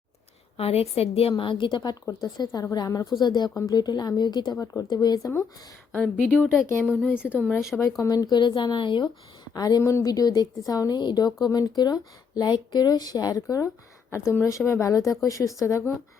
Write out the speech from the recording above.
আর এক সাইড দিয়ে মা গীতা পাঠ করতেছে। তারপরে আমার পূজা দেওয়া কমপ্লিট হলে আমিও গীতা পাঠ করতে বসে যাবো। আর ভিডিওটা কেমন হয়েছে তোমরা সবাই কমেন্ট করে জানাইও। আর এমন ভিডিও দেখতে চাও নি, এটাও কমেন্ট করো, লাইক করো, শেয়ার করো। আর তোমরা সবাই ভালো থাকো, সুস্থ থাকো।